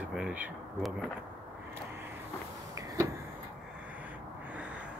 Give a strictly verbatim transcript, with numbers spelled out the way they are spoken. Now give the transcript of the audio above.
Village.